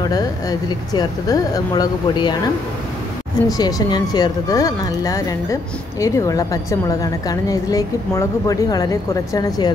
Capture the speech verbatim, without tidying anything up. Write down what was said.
ഇതിലേക്ക് ചേർത്തത് മുളക് പൊടിയാണ്. അതിനുശേഷം ഞാൻ ചേർത്തത് നല്ല രണ്ട് എരിവുള്ള പച്ചമുളകാണ്. കാരണം ഞാൻ ഇതിലേക്ക് മുളക് പൊടി വളരെ കുറച്ചാണ് ചേർത്തത്.